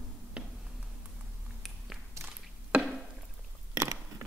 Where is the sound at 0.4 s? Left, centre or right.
Centre.